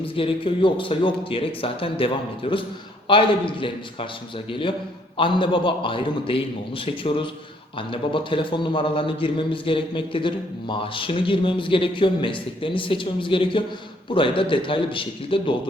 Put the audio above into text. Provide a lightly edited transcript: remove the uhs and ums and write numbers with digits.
Gerekiyor. Yoksa yok diyerek zaten devam ediyoruz. Aile bilgilerimiz karşımıza geliyor. Anne baba ayrı mı değil mi onu seçiyoruz. Anne baba telefon numaralarını girmemiz gerekmektedir. Maaşını girmemiz gerekiyor. Mesleklerini seçmemiz gerekiyor. Burayı da detaylı bir şekilde doldur.